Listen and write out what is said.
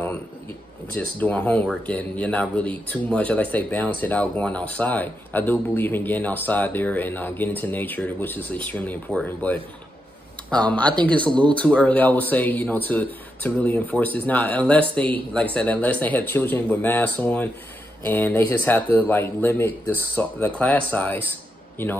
Just doing homework and you're not really too much, unless they balance it out going outside. I do believe in getting outside there and getting to nature, which is extremely important. But I think it's a little too early, I would say, to really enforce this now, unless they, like I said, unless they have children with masks on and they just have to like limit the class size.